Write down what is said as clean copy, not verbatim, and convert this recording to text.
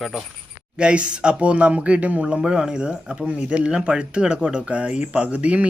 കേട്ടോ. ഗൈസ്, അപ്പോൾ നമുക്ക് കിട്ടിയ മുള്ളമ്പഴമാണ് ഇത്. അപ്പം ഇതെല്ലാം പഴുത്ത് കിടക്കും കേട്ടോ. ഈ പകുതിയും.